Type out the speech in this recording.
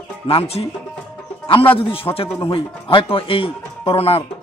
নামছি। আমরা যদি সচেতন হই, হয়তো এই করোনার।